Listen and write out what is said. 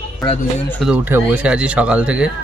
আমরা দুজন শুধু উঠে বসে আছি সকাল থেকে।